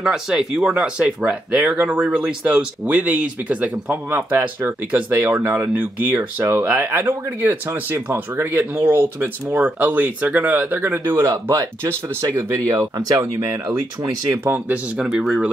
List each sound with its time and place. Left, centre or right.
0.0 s speech: centre; by 14.4 s right
14.7 s speech: centre